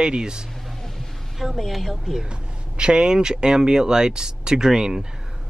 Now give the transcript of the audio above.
Mercedes. How may I help you? Change ambient lights to green.